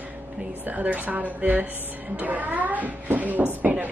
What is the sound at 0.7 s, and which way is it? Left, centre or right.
Speech, right.